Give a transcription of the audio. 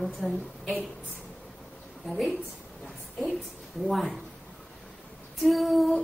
Eight. Got it? That's 8. 1, 2.